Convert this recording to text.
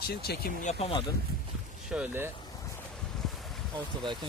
İçin çekim yapamadım. Şöyle ortadayken.